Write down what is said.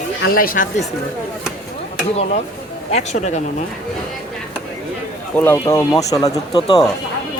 আল্লাহ সাথ দিছিল। জি বলো। 100 টাকা মামা। পোলাওটাও মশলাযুক্ত তো।